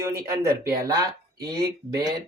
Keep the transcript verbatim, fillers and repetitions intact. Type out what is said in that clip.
ની અંદર પહેલા એક, બે.